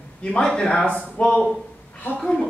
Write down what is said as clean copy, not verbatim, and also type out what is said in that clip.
You might then ask, well, how come